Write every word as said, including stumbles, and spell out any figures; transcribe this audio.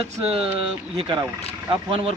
हे करावं, अफवांवर.